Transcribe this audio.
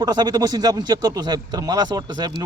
साहेब, इथं मशीनचं आपण चेक करतो साहेब, तर मला असं वाटतं साहेब.